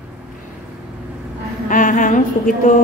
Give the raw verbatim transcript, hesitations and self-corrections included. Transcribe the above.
อาหังสุขิโต